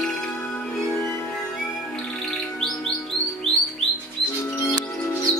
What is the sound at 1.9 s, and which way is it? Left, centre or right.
Music, centre.